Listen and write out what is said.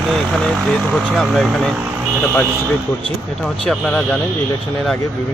এখানে যেহেতু হচ্ছে, আমরা এখানে এটা পার্টিসিপেট করছি। এটা হচ্ছে আপনারা জানেন যে ইলেকশনের আগে বিভিন্ন।